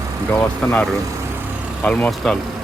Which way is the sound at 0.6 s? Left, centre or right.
Centre.